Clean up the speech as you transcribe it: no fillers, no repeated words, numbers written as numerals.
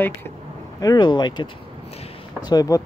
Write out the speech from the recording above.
I really like it. So I bought.